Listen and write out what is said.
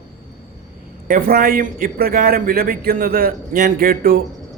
എഫ്രായിം ഇപ്രകാരം വിലപിക്കുന്നത് ഞാൻ കേട്ടു.